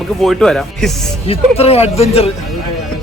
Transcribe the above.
നമുക്ക് പോയിട്ട് വരാം. ഇത്ര അഡ്വഞ്ചർ.